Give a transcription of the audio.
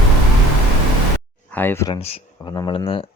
hi friends, അപ്പോൾ നമ്മളിന്ന്